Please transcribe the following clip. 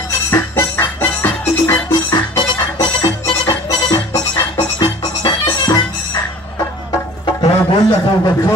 بقول لك أبو بكار.